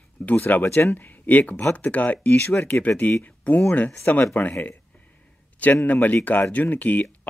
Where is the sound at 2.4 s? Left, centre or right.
Left.